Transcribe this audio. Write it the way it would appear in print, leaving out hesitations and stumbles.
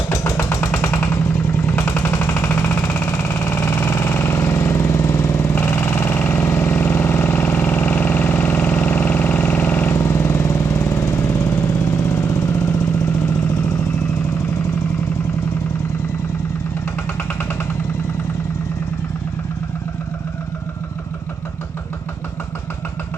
(no speech)